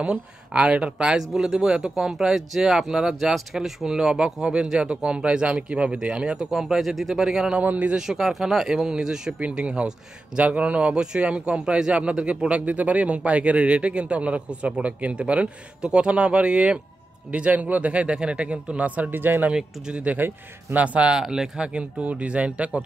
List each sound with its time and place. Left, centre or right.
0.0 s a man's voice: centre
7.5 s a man's voice: right
8.0 s a man's voice: centre; by 19.5 s right
19.5 s speech: centre
20.2 s a man's voice: right
20.8 s a man's voice: right
21.2 s a man's voice: centre